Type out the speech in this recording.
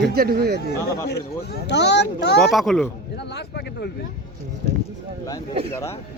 ঢুকে গেছে। ক পাক হলো?